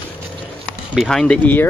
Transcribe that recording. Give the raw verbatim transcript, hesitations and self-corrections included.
Behind the ear.